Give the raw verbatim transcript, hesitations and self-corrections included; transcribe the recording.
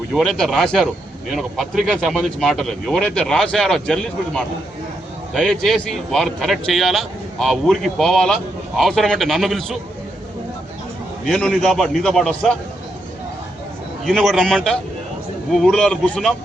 ఎవరైతే రాశారో, నేను ఒక పత్రికకు సంబంధించి మాట్లాడలేదు, ఎవరైతే రాశారో జర్నలిస్ట్ గురించి మాట్లాడలేదు. దయచేసి వారు కరెక్ట్ చేయాలా, ఆ ఊరికి పోవాలా. అవసరమంటే నన్ను పిలుచు, నేను నీతో పాటు నీతో పాటు వస్తా, ఈయన కూడా రమ్మంట, ఊ- ఊర్లో వాళ్ళు కూర్చున్నాం.